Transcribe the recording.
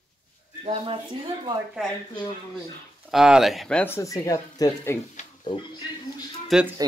Ja, maar zie je wel klein kleur voor u. Allee, mensen, ze gaat dit in. Oh. Dit in.